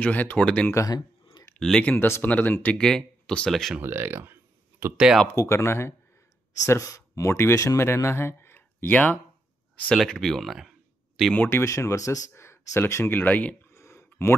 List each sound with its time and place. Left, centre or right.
0.0 s speech: left
0.8 s a sound: left
1.6 s speech: centre
2.7 s speech: centre
3.8 s a sound: right
4.9 s speech: centre
5.3 s speech: left; by 9.2 s centre
9.9 s speech: centre
11.3 s speech: left
13.1 s speech: centre
13.7 s a sound: left